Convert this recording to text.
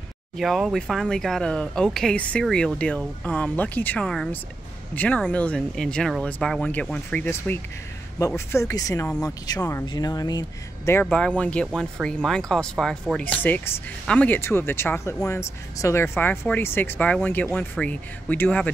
Y'all, we finally got a okay cereal deal. Lucky Charms, General Mills in general is buy one, get one free this week. But we're focusing on Lucky Charms, you know what I mean? They're buy one, get one free. Mine costs $5.46. I'm gonna get two of the chocolate ones. So they're $5.46, buy one, get one free. We do have a